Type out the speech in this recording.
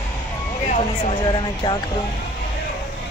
मुझे तो नहीं समझ आ रहा मैं क्या करूँ।